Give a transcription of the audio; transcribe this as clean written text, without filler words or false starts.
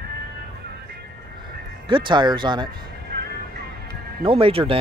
Good tires on it. No major damage.